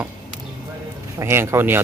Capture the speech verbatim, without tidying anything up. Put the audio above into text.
ปลาแห้งข้าวเหนียว.